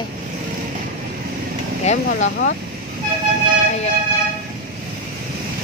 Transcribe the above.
Kệ không thôi là hết.